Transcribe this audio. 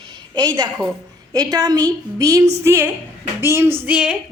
এই দেখো, এটা আমি বিনস দিয়ে।